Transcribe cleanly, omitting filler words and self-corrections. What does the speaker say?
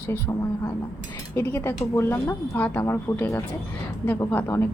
সে সময় হয় না। এদিকে দেখো বললাম না ভাত আমার ফুটে গেছে, দেখো ভাত অনেক।